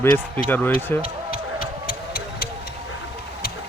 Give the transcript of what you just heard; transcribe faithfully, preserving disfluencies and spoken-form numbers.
Base speaker রয়েছে।